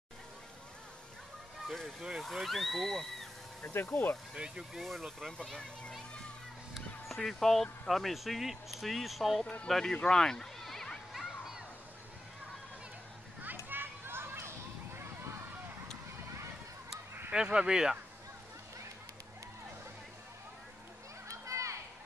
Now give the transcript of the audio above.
Eso es hecho en Cuba. ¿Este es Cuba? Eso es hecho en Cuba y lo traen para acá. Sea salt, I mean sea salt that you grind. Eso es vida.